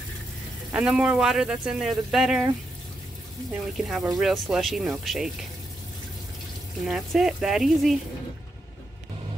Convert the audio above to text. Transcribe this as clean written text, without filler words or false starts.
And the more water that's in there, the better. Then we can have a real slushy milkshake. And that's it, that easy.